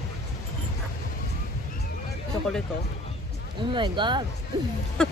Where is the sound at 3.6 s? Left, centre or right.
Centre.